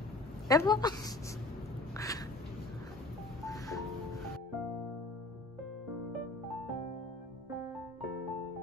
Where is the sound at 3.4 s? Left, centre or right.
Centre.